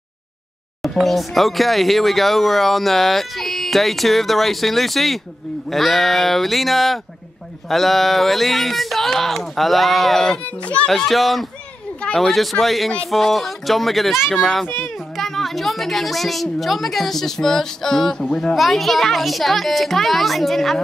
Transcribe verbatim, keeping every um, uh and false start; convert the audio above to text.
Okay, here we go. We're on uh, day two of the racing. Lucy? Hello, Lena. Hello, Elise. Hello. There's John. And we're just waiting for John McGuinness to come round. Guy Martin. John McGuinness is, John McGuinness is first. Uh, Ryan Farquhar second. Guy Martin didn't have.